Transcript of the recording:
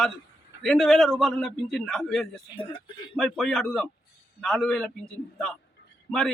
కాదు, 2000 రూపాయలు ఉన్న పింఛన్ 4000 చేస్తున్నారు. మరి పోయి అడుగుదాం, 4000 పింఛన్ ఉందా? మరి.